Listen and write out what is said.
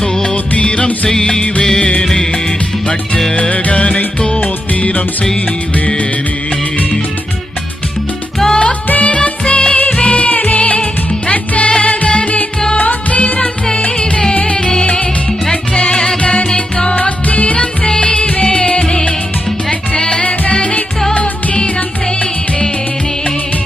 தோத்திரம் செய்வேனே, ரட்சகனை தோத்திரம் செய்வேனே. தோத்திரம் செய்வேனே, ரட்சகனை தோத்திரம் செய்வேனே, ரட்சகனை தோத்திரம் செய்வேனே, ரட்சகனை தோத்திரம் செய்வேனே.